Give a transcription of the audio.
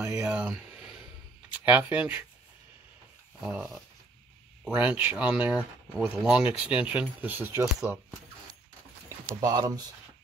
My half-inch wrench on there with a long extension. This is just the bottoms.